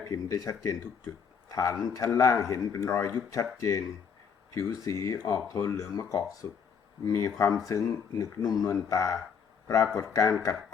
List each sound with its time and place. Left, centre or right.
0.0 s speech: left